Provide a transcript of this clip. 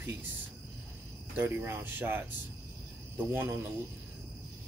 Piece, 30 round shots. The one on the